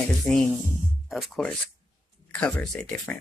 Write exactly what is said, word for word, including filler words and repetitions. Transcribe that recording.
Magazine, of course, covers it different.